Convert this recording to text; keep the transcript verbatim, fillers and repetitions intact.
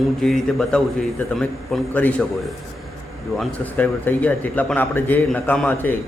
હું જે રીતે બતાવું છું એ રીતે તમે પણ કરી શકો છો. જો અનસબસ્ક્રાઈબર થઈ ગયા, જેટલા પણ આપણે જે નકામા છે.